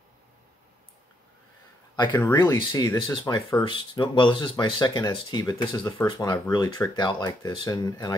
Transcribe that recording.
I can really see this is my first, well, this is my second ST, but this is the first one I've really tricked out like this. And I